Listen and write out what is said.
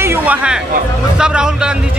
युवा हैं वो सब राहुल गांधी जी।